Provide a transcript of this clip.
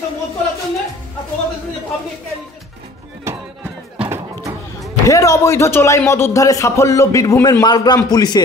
ফের অবৈধ চোলাই মদ উদ্ধারে সাফল্য বীরভূমের মারগ্রাম পুলিশের।